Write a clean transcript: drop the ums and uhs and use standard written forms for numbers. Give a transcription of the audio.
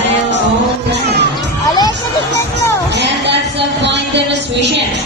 All night. Alis, tignan nyo. And that's a fine demonstration.